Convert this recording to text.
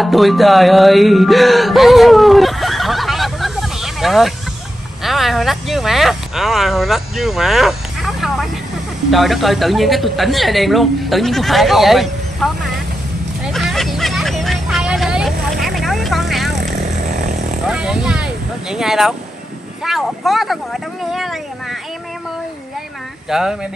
Tôi trời ơi. Trời ơi, áo ai hồi nách với mẹ? Áo ai hồi nách với mẹ? Áo thôi. Trời đất ơi, tự nhiên cái tôi tỉnh lại liền luôn. Tự nhiên tôi hết hồn rồi. Thôi mà. Mày tha nói chuyện với cái mày thay ra đi. Hồi nãy mày nói với con nào? Có chuyện ngay đâu. Sao không có, tao ngồi tao nghe đây mà em ơi gì đây mà. Trời ơi mày.